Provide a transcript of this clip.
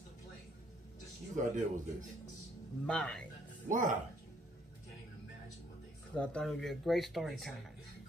Whose idea was this? Mine. Why? Because I thought it would be a great story time.